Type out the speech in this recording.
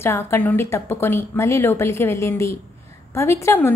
అక్కడి నుండి తప్పుకొని మళ్ళీ లోపలికి వెళ్ళింది. పవిత్ర.